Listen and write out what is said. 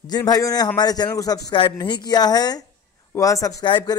जिन भाइयों ने हमारे चैनल को सब्सक्राइब नहीं किया है वह सब्सक्राइब करें।